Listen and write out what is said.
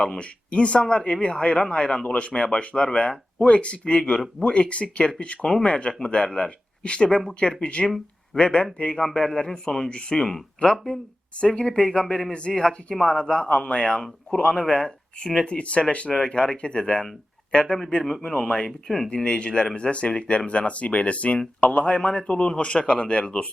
Kalmış. İnsanlar evi hayran hayran dolaşmaya başlar ve o eksikliği görüp bu eksik kerpiç konulmayacak mı derler. İşte ben bu kerpicim ve ben peygamberlerin sonuncusuyum. Rabbim sevgili peygamberimizi hakiki manada anlayan, Kur'an'ı ve sünneti içselleştirerek hareket eden, erdemli bir mümin olmayı bütün dinleyicilerimize, sevdiklerimize nasip eylesin. Allah'a emanet olun, hoşça kalın değerli dostlar.